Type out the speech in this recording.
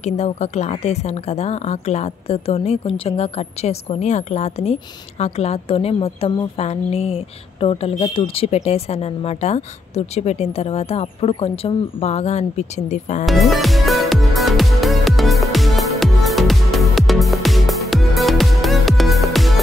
కింద ఒక క్లాత్ వేసాను కదా, ఆ క్లాత్తోనే కొంచెంగా కట్ చేసుకొని ఆ క్లాత్తోనే మొత్తము ఫ్యాన్ని టోటల్గా తుడిచి పెట్టేశాను అనమాట. తుడిచిపెట్టిన తర్వాత అప్పుడు కొంచెం బాగా అనిపించింది ఫ్యాను.